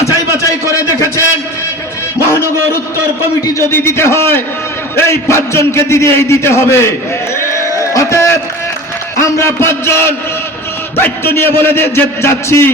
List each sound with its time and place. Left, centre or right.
2.1 s a man's voice: left
7.3 s a sound: left
9.1 s a man's voice: left